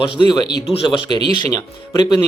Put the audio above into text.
Важливе і дуже важке рішення припинити.